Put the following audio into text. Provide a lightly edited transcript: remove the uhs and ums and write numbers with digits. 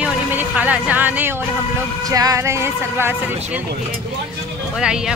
और ये मेरी खाला जान है और हम लोग जा रहे हैं सलवार शरीफ के लिए। और आइए।